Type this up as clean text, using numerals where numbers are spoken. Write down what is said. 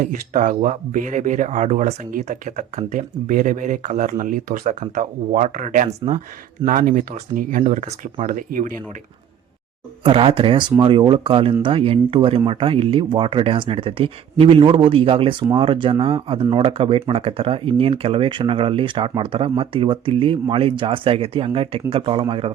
ಇಷ್ಟ ಆಗುವ ಬೇರೆ ಬೇರೆ ಹಾಡುಗಳ ಸಂಗೀತಕ್ಕೆ ತಕ್ಕಂತೆ ಬೇರೆ ಬೇರೆ ಕಲರ್ನಲ್ಲಿ ತೋರ್ಸಕ್ಕಂಥ ವಾಟರ್ ಡ್ಯಾನ್ಸ್ನ ನಾನು ನಿಮಗೆ ತೋರಿಸ್ತೀನಿ. ಎಂಡ್ವರೆಗೆ ಸ್ಕಿಪ್ ಮಾಡದೆ ಈ ವಿಡಿಯೋ ನೋಡಿ. ರಾತ್ರಿ ಸುಮಾರು 7:15ರಿಂದ 8:30 ಮಟ ಇಲ್ಲಿ ವಾಟರ್ ಡ್ಯಾನ್ಸ್ ನಡಿತೈತಿ. ನೀವು ಇಲ್ಲಿ ನೋಡ್ಬೋದು, ಈಗಾಗಲೇ ಸುಮಾರು ಜನ ಅದನ್ನ ನೋಡಕ್ಕೆ ವೇಟ್ ಮಾಡಕತ್ತಾರ. ಇನ್ನೇನು ಕೆಲವೇ ಕ್ಷಣಗಳಲ್ಲಿ ಸ್ಟಾರ್ಟ್ ಮಾಡ್ತಾರೆ. ಮತ್ತು ಇವತ್ತಿಲ್ಲಿ ಮಳೆ ಜಾಸ್ತಿ ಆಗೈತಿ, ಹಂಗಾಗಿ ಟೆಕ್ನಿಕಲ್ ಪ್ರಾಬ್ಲಮ್ ಆಗಿರೋದು.